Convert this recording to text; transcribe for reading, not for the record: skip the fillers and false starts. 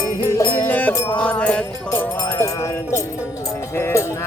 দিলে পরে তো আর মিলে না।